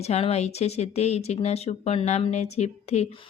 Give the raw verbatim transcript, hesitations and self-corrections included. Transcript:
જાણવા ઈચ્છે છે. તે જિજ્ઞાસુ પણ નામને જીભથી.